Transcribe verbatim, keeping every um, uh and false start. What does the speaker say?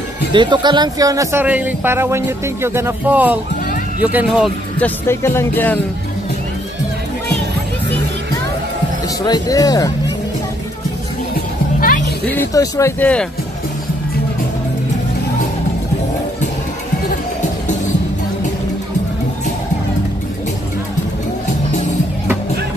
Dito ka lang, Fiona, sa railing para when you think you're gonna fall, you can hold. Just stay ka lang dyan. Wait, have you seen Ito? It's right there. Ito is right there.